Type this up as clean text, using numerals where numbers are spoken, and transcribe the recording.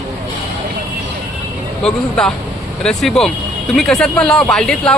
बघू शकता रशी बोंब. तुम्ही कशात पण लावा, बालडीत लावा.